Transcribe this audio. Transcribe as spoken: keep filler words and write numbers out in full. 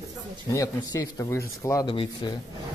Нет, ну сейф-то вы же складываете.